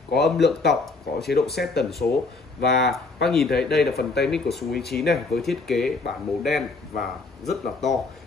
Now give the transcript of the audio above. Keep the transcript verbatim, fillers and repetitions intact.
Có âm lượng tổng, có chế độ set tần số. Và bác nhìn thấy đây là phần tay mic của Swing chín này với thiết kế bản màu đen và rất là to.